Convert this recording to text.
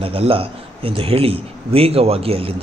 ನಿನಗಲ್ಲ ಎಂದು ಹೇಳಿ ವೇಗವಾಗಿ ಅಲ್ಲಿಂದ.